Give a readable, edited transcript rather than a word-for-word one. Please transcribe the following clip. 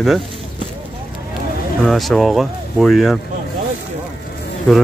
Mana shu og'a bo'yi ham.